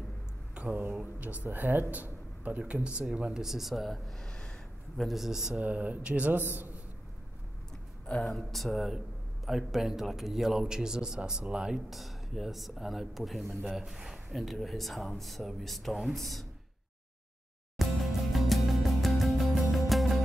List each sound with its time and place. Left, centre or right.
0.6 s speech: right; by 4.3 s centre
4.3 s snort: centre
5.0 s speech: centre
5.6 s a man's voice: right
8.2 s speech: centre
11.9 s speech: centre
17.7 s music: centre